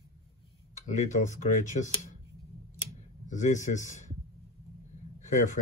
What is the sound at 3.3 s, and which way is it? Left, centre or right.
Speech, left.